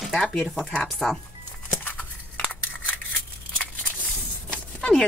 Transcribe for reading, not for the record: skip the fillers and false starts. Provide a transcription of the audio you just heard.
That beautiful capsule. And here's